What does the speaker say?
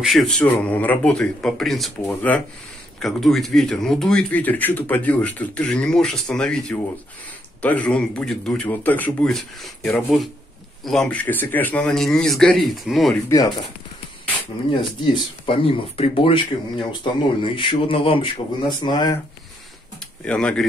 Вообще все равно, он работает по принципу, вот, да, как дует ветер. Ну, дует ветер, что ты поделаешь, ты же не можешь остановить его. Так же он будет дуть, вот так же будет и работать лампочка, если, конечно, она не сгорит. Но, ребята, у меня здесь, помимо в приборочке, у меня установлена еще одна лампочка выносная. И она горит.